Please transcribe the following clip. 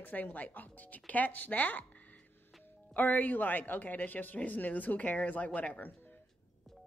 Day and be like, oh, did you catch that? Or are you like, okay, that's yesterday's news. Who cares? Like, whatever.